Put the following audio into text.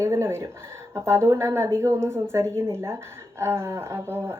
വേദന വരും. അപ്പോൾ അതുകൊണ്ടാണ് അധികം ഒന്നും സംസാരിക്കുന്നില്ല. അപ്പോൾ.